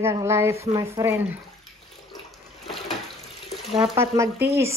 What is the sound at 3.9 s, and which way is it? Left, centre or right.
Speech, centre.